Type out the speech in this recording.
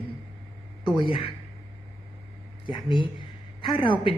ตัวอย่าง อย่างนี้ถ้าเราเป็น